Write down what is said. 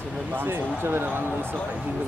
Bahn wieder.